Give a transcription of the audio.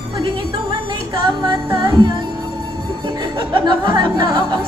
Maging ito man ay kamatayan. Nakahanda ako.